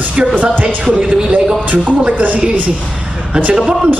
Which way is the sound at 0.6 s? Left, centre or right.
Right.